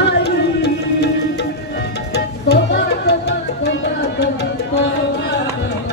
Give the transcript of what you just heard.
तौबा तौबा तौबा तौबा।